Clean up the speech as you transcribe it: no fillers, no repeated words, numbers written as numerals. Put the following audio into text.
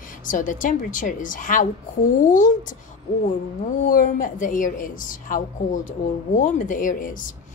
So the temperature is how cold or warm the air is. How cold or warm the air is.